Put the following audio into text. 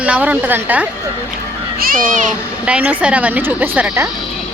1 hour ఉంటుందంట. So dinosaur అవన్నీ చూపిస్తారట.